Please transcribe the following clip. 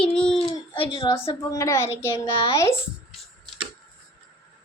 ഇനി ഒരു റോസപ്പും കൂടെ വരയ്ക്കാം ഗായ്സ്.